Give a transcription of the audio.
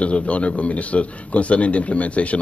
Of the Honorable Ministers concerning the implementation.